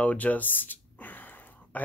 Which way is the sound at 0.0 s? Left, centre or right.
Left.